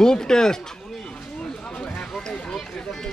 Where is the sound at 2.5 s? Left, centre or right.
Centre.